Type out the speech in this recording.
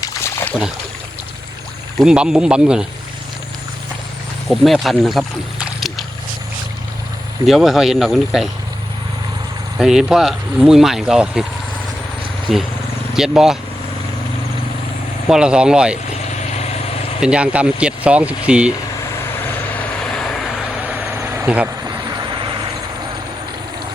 พุ่นนะ บุ้มบัมบุ้มบัมพุ่นนะ กบแม่พันธุ์นะครับ เดี๋ยวไม่ค่อยเห็นดอกมันไกล เห็นเพราะมุยใหม่ก็เอา นี่เจ็ดบ่อ บ่อละ200เป็นยางต่ำ7 2 14นะครับ